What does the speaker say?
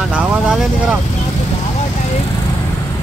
ढाबा झाले तिकडं.